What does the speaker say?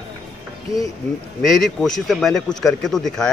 कि मेरी कोशिश से मैंने कुछ करके तो दिखाया।